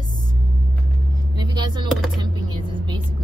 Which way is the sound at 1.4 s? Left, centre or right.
Centre.